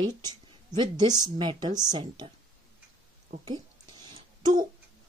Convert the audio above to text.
With this metal center. Okay. To